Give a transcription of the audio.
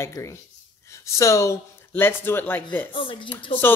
Agree. So let's do it like this. Oh, like Zootopia. So.